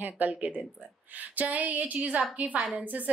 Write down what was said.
हैं कल के दिन पर। चाहे ये चीज आपकी फाइनेंसेस से।